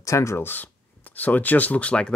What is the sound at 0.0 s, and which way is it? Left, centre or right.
Speech, left.